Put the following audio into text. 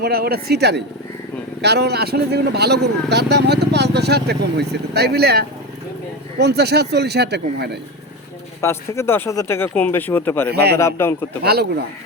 ওটা সিটারি, কারণ আসলে যেগুলো ভালো গরু তার দাম হয়তো 5-10 হাজার টাকা কম হয়েছে, তাই বলে 50,000 40,000 টাকা কম হয় নাই। 5 থেকে 10 হাজার টাকা কম বেশি হতে পারে, বাজার আপ ডাউন করতে পারে। ভালো গরু।